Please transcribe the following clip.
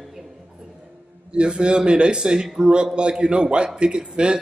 You feel me? They say he grew up like, you know, white picket fence.